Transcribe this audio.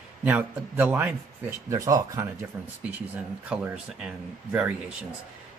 Now, the lionfish, there's all kind of different species and colors and variations.